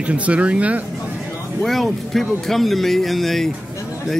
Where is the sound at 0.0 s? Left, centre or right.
Right.